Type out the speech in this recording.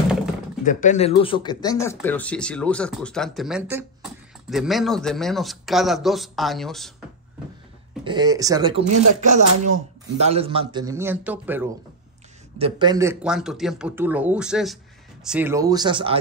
Depende del uso que tengas, pero si lo usas constantemente, de menos cada 2 años. Se recomienda cada año darles mantenimiento, pero depende cuánto tiempo tú lo uses. Si lo usas.